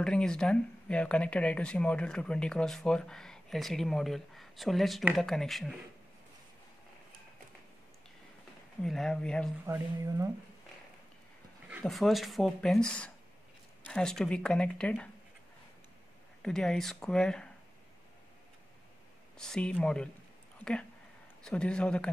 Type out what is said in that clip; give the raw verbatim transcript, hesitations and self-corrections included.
Soldering is done. We have connected I two C module to twenty cross four L C D module. So let's do the connection. We'll have we have Arduino Uno. The first four pins has to be connected to the I square C module. Okay, so this is how the connection.